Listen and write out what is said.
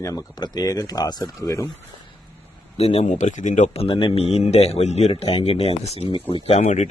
നമുക്ക് പ്രത്യേകം ക്ലാസ് എടുത്ത് തരും. പിന്നെ മൂപ്പർക്ക് ഇതിന്റെ ഒപ്പം തന്നെ മീനിന്റെ വലിയൊരു ടാങ്കുണ്ട്. ഞങ്ങൾക്ക് കുളിക്കാൻ വേണ്ടിയിട്ട്.